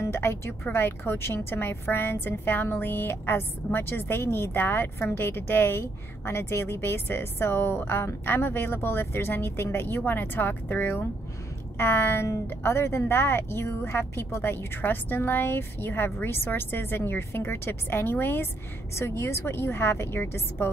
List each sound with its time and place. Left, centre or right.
0.0 s a woman's voice: left